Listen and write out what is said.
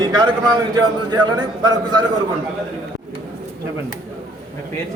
ఈ కార్యక్రమాలను విజయవంతం చేయాలని మరొకసారి కోరుకుంటున్నాం. చెప్పండి.